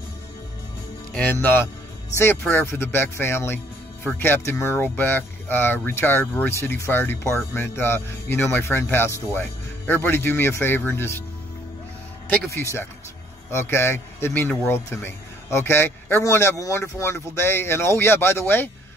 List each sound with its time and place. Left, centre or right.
1.3 s speech: left
12.4 s speech: left